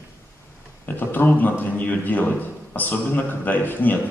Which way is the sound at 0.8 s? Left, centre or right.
Left.